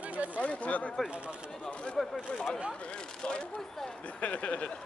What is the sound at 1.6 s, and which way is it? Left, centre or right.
Speech, left.